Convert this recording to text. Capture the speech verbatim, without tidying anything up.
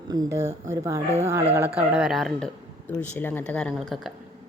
ഉണ്ട്. ഒരുപാട് ആളുകളൊക്കെ അവിടെ വരാറുണ്ട് ഉഴിച്ചിൽ അങ്ങനത്തെ കാര്യങ്ങൾക്കൊക്കെ.